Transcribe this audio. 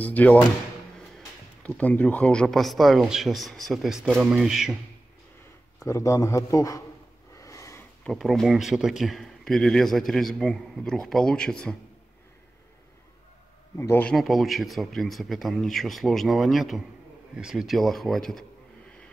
Сделан. Тут Андрюха уже поставил. Сейчас с этой стороны еще кардан готов. Попробуем все-таки перерезать резьбу. Вдруг получится. Должно получиться, в принципе, там ничего сложного нету, если тела хватит.